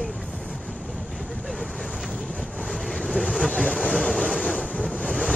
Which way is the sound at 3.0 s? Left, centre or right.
Centre.